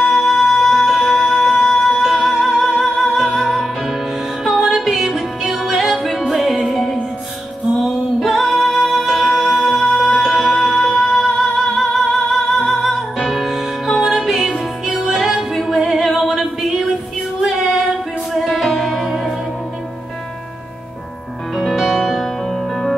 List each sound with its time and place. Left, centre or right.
0.0 s music: centre
17.4 s female singing: centre
18.3 s music: centre
21.5 s music: centre